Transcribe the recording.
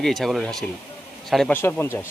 এই ছাগলের হাসিল 550 আর 50।